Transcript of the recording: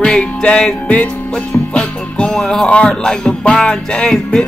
Rick James, bitch. What you fucking going hard like LeBron James, bitch.